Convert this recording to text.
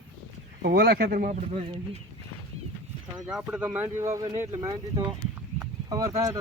ઓલા ખેતરમાં આપણે જોઈએ, કારણ કે આપણે તો માંડવી વાવે નહીં, એટલે માંડવી તો ખબર થાય તો.